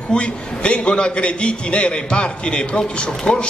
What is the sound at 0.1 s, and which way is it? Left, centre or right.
A man's voice, left.